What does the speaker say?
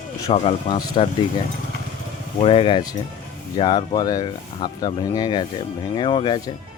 সকাল 5টার দিকে পড়ে গেছে, যাওয়ার পরে হাতটা ভেঙে গেছে, ভেঙেও গেছে।